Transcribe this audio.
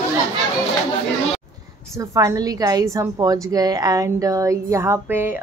So finally guys हम पहुंच गए एंड यहाँ पे।